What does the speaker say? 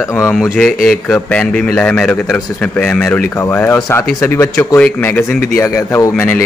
मुझे एक पेन भी मिला है मेरो की तरफ से, इसमें मेरो लिखा हुआ है। और साथ ही सभी बच्चों को एक मैगजीन भी दिया गया था, वो मैंने ले।